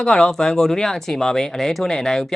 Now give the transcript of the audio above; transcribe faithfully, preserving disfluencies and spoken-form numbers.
ကတော့ဗန်ကိုဒုတိယအချီမှာပဲအလဲထိုးနဲ့အနိုင်ယူပြ